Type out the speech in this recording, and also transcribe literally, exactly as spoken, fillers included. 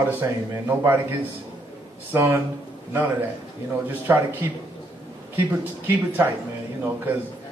The same, man. Nobody gets sunned, none of that. You know, just try to keep keep it keep it tight, man. You know, because.